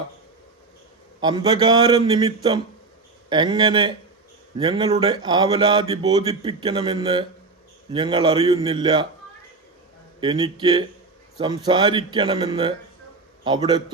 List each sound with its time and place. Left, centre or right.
1.2 s speech: centre
10.2 s a man's voice: centre